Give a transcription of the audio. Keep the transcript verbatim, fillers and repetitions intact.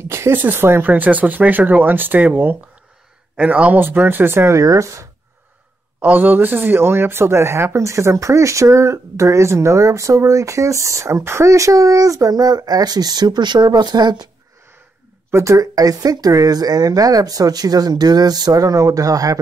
Kisses Flame Princess, which makes her go unstable and almost burn to the center of the earth. Although this is the only episode that happens, because I'm pretty sure there is another episode where they kiss. I'm pretty sure there is, but I'm not actually super sure about that. But there, I think there is, and in that episode she doesn't do this, so I don't know what the hell happened.